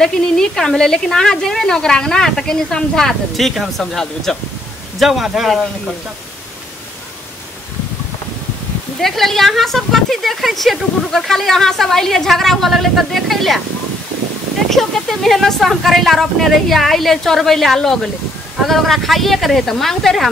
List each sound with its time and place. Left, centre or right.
0.0 s a woman's voice: centre
9.0 s speech: centre
14.7 s speech: centre